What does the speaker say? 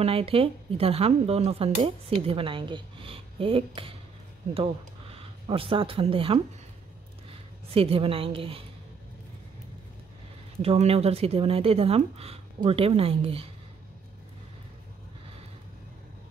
बनाए थे, इधर हम दोनों फंदे सीधे बनाएंगे, 1 2 और 7 फंदे हम सीधे बनाएंगे। जो हमने उधर सीधे बनाए थे इधर हम उल्टे बनाएंगे।